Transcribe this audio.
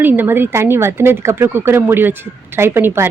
இந்த மாதிரி தண்ணி வத்துனதுக்கப்புறம் குக்கரை மூடி வச்சு ட்ரை பண்ணி பாருங்க.